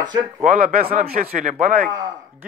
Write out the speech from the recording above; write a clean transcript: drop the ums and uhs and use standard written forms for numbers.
Valla ben sana bir şey söyleyeyim. Bana